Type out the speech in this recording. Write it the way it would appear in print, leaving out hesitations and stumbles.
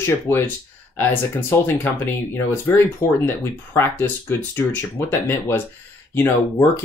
Was as a consulting company, it's very important that we practice good stewardship. And what that meant was, working.